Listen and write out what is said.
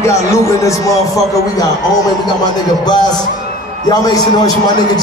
We got Loot in this motherfucker. We got Omen. We got my nigga Bass. Y'all make some noise for my nigga.